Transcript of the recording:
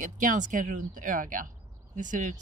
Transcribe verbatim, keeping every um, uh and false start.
Ett ganska runt öga. Det ser ut.